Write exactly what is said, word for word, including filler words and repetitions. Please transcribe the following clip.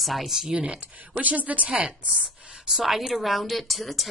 Precise unit, which is the tenths. So I need to round it to the tenths.